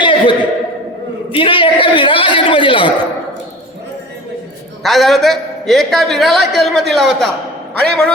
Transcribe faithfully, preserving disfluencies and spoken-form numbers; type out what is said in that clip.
लेक होती, तिने एका वीराला जन्म दिला होता. काय झालं ते? एका वीराला जन्म दिला होता आणि म्हणून.